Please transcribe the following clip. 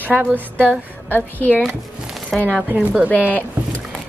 Travel stuff up here. So, you know, I put in the book bag.